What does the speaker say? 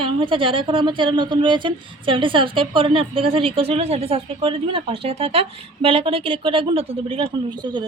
কেমন হয়েছে। যারা এখন আমার চ্যানেল নতুন রয়েছেন, চ্যানেলটি সাবস্ক্রাইব করেন, আপনাদের কাছে রিকোয়েস্ট হলো চ্যানেলটি সাবস্ক্রাইব করে দিবেন আর পাশে থাকা বেল আইকনে ক্লিক করে রাখবেন নতুন ভিডিও এখন চলে।